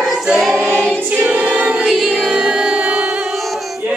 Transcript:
Birthday to you.